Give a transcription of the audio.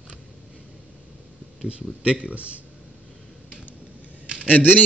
Just ridiculous. And then he